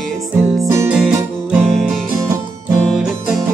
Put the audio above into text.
सिलसिले हुए दूर तक।